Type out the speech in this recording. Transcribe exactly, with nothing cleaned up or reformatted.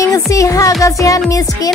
Siha kasihan miskin.